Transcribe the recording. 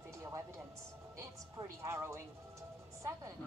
Video evidence. It's pretty harrowing. 7.